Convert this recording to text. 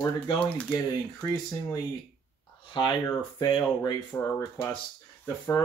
We're going to get an increasingly higher fail rate for our requests. The